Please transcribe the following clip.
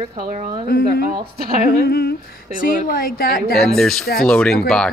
Color on. They're all styling. See, like that. And there's floating boxes.